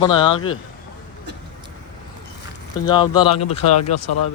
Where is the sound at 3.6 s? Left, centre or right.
Left.